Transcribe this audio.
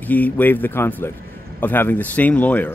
He waived the conflict of having the same lawyer.